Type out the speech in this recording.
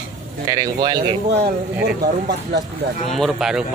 Dereng poel nggih. Dereng poel, umur baru 14 bulan. Umur baru.